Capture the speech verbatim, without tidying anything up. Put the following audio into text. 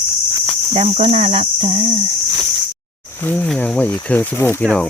ดำก็น่ารักจ้า อื้อย่างมาอีกเครื่องชั่วโมงพี่น้อง